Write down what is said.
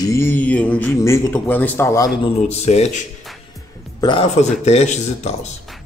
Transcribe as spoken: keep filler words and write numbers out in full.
Dia, um dia e meio que eu tô com ela instalada no Note sete pra fazer testes e tal.